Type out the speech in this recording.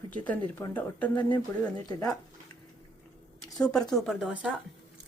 ഫ്രിഡ്ജിൽ തന്നെ ഇരിപ്പുണ്ട്. ഒട്ടും തന്നെ പുളി വന്നിട്ടില്ല. Super super dosa.